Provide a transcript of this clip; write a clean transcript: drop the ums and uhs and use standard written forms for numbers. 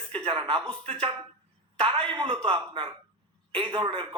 যারা না বুঝতে চান তারাই মূলত আপনার এই ধরনের।